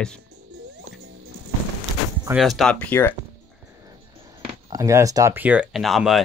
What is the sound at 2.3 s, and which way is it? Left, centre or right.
Speech, centre.